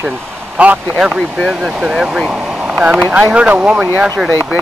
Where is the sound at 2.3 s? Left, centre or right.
Centre.